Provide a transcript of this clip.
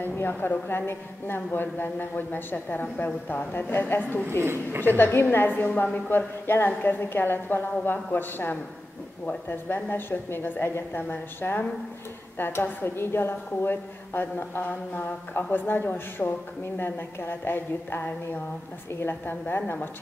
Hogy mi akarok lenni, nem volt benne, hogy meseterapeuta. Tehát ez tuti. Sőt, a gimnáziumban, amikor jelentkezni kellett valahova, akkor sem volt ez benne, sőt, még az egyetemen sem. Tehát az, hogy így alakult, ahhoz nagyon sok mindennek kellett együtt állni az életemben, nem a